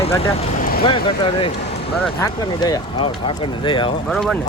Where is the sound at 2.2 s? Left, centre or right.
Centre.